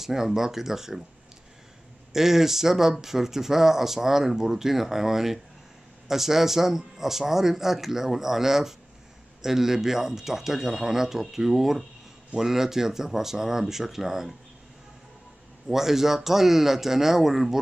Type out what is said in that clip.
الباقي داخله. إيه السبب في ارتفاع أسعار البروتين الحيواني؟ أساسا أسعار الأكل أو الأعلاف اللي بتحتاجها الحيوانات والطيور والتي يرتفع سعرها بشكل عالي. وإذا قل تناول.